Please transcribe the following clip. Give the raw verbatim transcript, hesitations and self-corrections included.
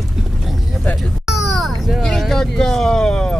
Gaga.